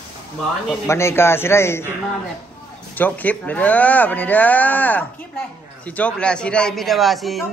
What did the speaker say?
ບັດນີ້ກໍຊິໄດ້ ຈົບຄລິບແລ້ວເດີ ບັດນີ້ເດີ ຈົບຄລິບເລີຍ ຊິຈົບແລ້ວ ຊິໄດ້ມີແຕ່ວ່າຊິ